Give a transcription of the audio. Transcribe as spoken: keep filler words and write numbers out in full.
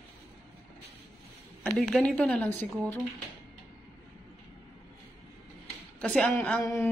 Adi, ganito na lang siguro. Kasi ang ang.